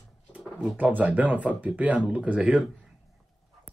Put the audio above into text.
O Cláudio Zaidan, o Fábio Piperno, o Lucas Herrero.